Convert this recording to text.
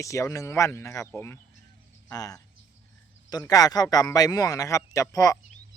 เขียว1วันนะครับผม ต้นกล้าข้าวก่ำใบม่วงนะครับ จะเพาะ